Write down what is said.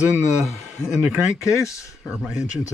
In the crankcase, or my engine's